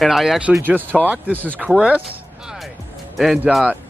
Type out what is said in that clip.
And I actually just talked. This is Chris. Hi. And